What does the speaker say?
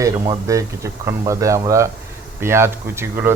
এর মধ্যে কিছুক্ষণ বাদে আমরা পেঁয়াজ কুচিগুলো।